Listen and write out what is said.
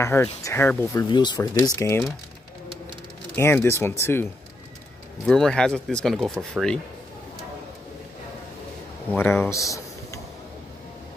I heard terrible reviews for this game and this one too. Rumor has it it's gonna go for free. What else?